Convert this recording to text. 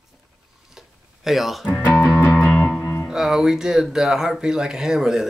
Hey y'all. We did Heartbeat Like a Hammer the other